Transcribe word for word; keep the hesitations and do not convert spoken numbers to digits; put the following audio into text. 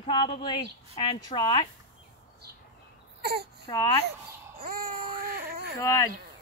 Probably, and trot. Trot. Good.